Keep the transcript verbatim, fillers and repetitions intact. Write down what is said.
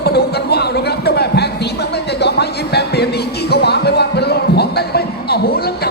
มาดูกันว่านะครับเจ้าแม่แพงสีเมืองนั้นจะยอมให้อีแปงเปลี่ยนหนีกี้เข้ามาไปว่าเป็นรถของได้ไหมโอ้โหแล้วกลับ